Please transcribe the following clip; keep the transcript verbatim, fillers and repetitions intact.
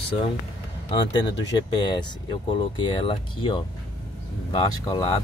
A antena do G P S, eu coloquei ela aqui, ó, embaixo colada.